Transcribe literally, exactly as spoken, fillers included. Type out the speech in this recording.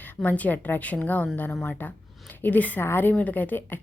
మంచి అట్రాక్షన్గా ఉందన్నమాట. ఇది శారీ మీదకైతే.